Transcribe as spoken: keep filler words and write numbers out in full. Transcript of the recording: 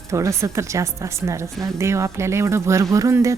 थोडंसं तर जास्त असणारच ना. देव आपल्याला एवढं भरभरून देत.